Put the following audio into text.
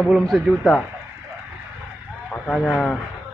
Belum sejuta. Makanya.